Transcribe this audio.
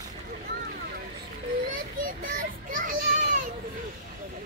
Look at those colors!